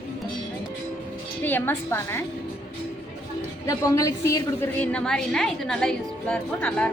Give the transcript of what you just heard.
இது எம்எஸ் பானை. இந்த பொங்கலுக்கு சீர் கொடுக்குறது இந்த மாதிரினா இது நல்லா யூஸ்ஃபுல்லாக இருக்கும், நல்லா இருக்கும்.